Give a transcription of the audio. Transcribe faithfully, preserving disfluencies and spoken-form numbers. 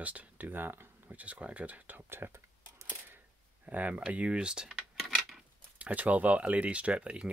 Just do that, which is quite a good top tip. Um, I used a twelve volt L E D strip that you can